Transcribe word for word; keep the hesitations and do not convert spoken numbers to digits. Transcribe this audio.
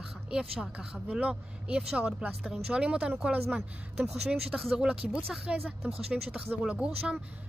ככה, אי אפשר ככה, ולא, אי אפשר עוד פלסטרים. שואלים אותנו כל הזמן, אתם חושבים שתחזרו לקיבוץ אחרי זה? אתם חושבים שתחזרו לגור שם?